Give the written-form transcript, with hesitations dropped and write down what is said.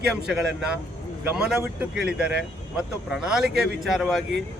ಅಂಶಗಳನ್ನು ಗಮನವಿಟ್ಟು ಕೇಳಿದ್ದಾರೆ ಮತ್ತು ಪ್ರಣಾಳಿಕೆ ವಿಚಾರವಾಗಿ.